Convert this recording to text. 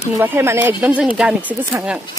नुबाथाय माने एकदम जोंनि गामिखौसो गोसोखाङो आं।